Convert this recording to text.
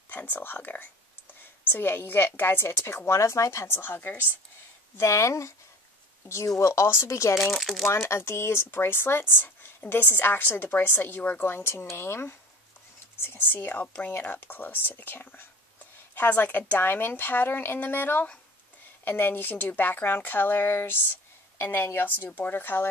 Pencil hugger. So yeah, you guys get to pick one of my pencil huggers. Then you will also be getting one of these bracelets. This is actually the bracelet you are going to name. So you can see, I'll bring it up close to the camera. It has like a diamond pattern in the middle, and then you can do background colors, and then you also do border color.